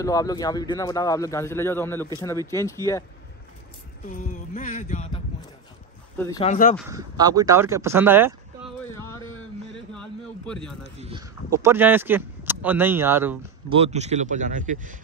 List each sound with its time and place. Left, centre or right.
0.0 s a man's voice: centre
4.0 s speech: left
6.1 s a man's voice: centre
6.5 s speech: left
6.9 s speech: centre
8.9 s a sound: centre
11.0 s speech: centre
13.7 s speech: centre